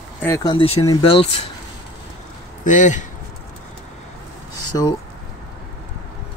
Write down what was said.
Air conditioning belt there. So.